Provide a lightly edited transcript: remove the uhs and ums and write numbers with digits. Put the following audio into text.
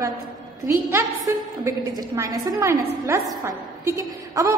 3x, big digit minus and minus plus 5, ठीक है। अब।